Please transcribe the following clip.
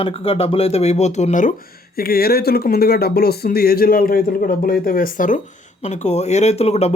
కానుకగా డబ్బులు అయితే వేయబోతున్నారు. ఇక ఏ రైతులకు ముందుగా డబ్బులు వస్తుంది, ఏ జిల్లాల రైతులకు డబ్బులు అయితే వేస్తారు, మనకు ఏ రైతులకు డబ్బులు.